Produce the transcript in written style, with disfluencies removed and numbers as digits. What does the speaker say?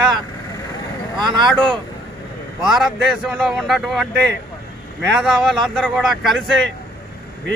ఆనాడు భారతదేశంలో ఉన్నటువంటి మేధావులందరూ కూడా కలిసి.